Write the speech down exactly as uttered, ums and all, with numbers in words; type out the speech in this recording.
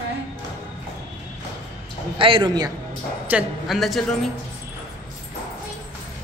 अरे रोमिया, चल अंदर चल रोमी।